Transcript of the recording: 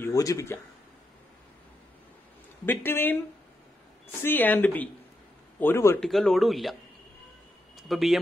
യോജിപ്പിക്കാം. Between C and B ഒരു vertical ലോഡും ഇല്ല. അപ്പൊ BM.